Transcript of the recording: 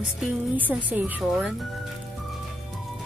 Stingy sensation.